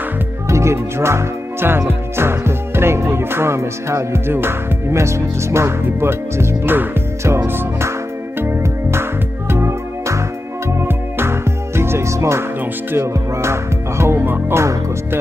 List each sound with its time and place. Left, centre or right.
0.5 s speech: right
1.9 s music: right